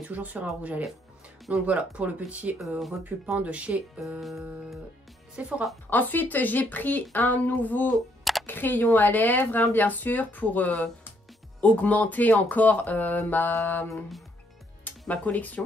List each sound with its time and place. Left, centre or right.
0.1 s speech: right
4.2 s music: centre
5.3 s speech: right
5.9 s speech: left
7.9 s a sound: centre
8.5 s speech: left
14.9 s speech: left